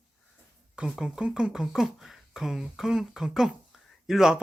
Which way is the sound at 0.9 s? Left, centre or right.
Centre.